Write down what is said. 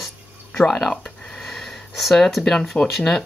Dried up. So that's a bit unfortunate.